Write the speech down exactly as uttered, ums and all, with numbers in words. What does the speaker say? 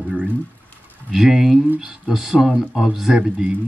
James, the son of Zebedee,